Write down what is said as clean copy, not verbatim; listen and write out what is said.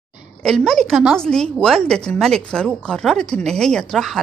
الملكة نازلي والدة الملك فاروق قررت إن هي ترحل.